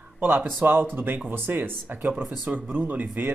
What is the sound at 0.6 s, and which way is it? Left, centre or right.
Speech, right.